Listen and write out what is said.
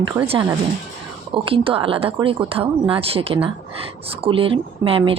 করে জানাবেন। ও কিন্তু আলাদা করে কোথাও নাচ শেখে না, স্কুলের ম্যামের।